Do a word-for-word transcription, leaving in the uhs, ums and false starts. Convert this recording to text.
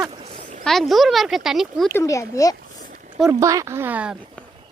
ஆனால் தூரமாக இருக்க தண்ணி ஊற்ற முடியாது. ஒரு ப.